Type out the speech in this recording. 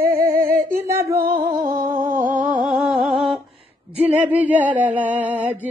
I na don jinɛ bi yɛlɛ la.